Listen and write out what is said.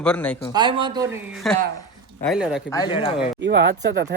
ભર નાખ્યું. કાંઈ વાંધો નહીં. હાલે રાખે. હાલે રાખે. એવા હાદસા તો થાય.